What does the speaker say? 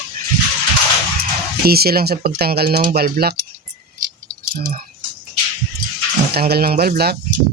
Easy lang sa pagtanggal ng valve lock. Ang tanggal ng valve lock.